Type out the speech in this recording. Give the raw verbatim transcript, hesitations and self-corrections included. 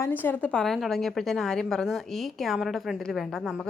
ശരത്ത് പറയാൻ തുടങ്ങിയപ്പോഴത്തേന് ആര്യം പറഞ്ഞു, ഈ ക്യാമറയുടെ ഫ്രണ്ടിൽ വേണ്ട, നമുക്ക്.